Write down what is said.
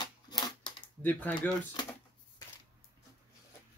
Des Pringles.